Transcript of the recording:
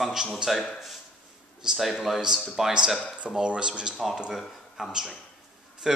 Functional tape to stabilise the bicep femoris, which is part of the hamstring.